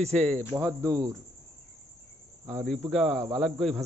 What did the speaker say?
से बहुत दूर। और इपुगा वलग्गोई।